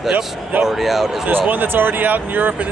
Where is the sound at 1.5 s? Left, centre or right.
Right.